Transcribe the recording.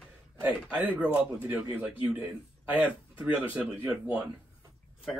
Hey, I didn't grow up with video games like you did. I had three other siblings. You had one. Fair.